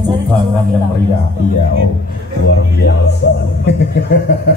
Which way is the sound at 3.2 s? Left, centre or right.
Left.